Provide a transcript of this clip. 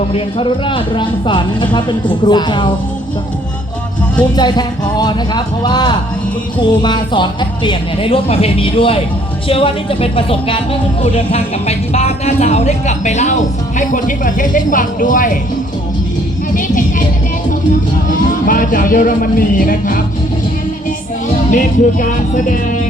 รงเรียนครุราชรังสรรค์นะครับ เป็นกลุ่มครูชาว ภูมิใจแทนผอนะครับ เพราะว่าคุณครูมาสอนแลกเปลี่ยนเนี่ยได้ร่วมประเพณีด้วย เชื่อว่านี่จะเป็นประสบการณ์เมื่อคุณครูเดินทางกลับไปที่บ้านน่าจะเอาได้กลับไปเล่า ให้คนที่ประเทศได้ฟังด้วย อันนี้เป็นการแสดงของน้อง มาจากเยอรมนีนะครับ นี่คือการแสดง